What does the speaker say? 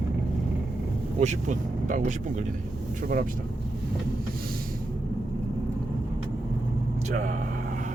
50분, 딱 50분 걸리네. 출발합시다. 자.